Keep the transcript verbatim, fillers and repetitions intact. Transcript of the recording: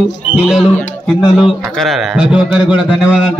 పిల్లలు, చిన్నలు ప్రతి ఒక్కరికి కూడా ధన్యవాదాలు.